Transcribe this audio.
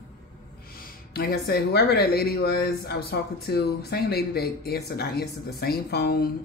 Like I said, whoever that lady was I was talking to, same lady that answered, I answered the same phone.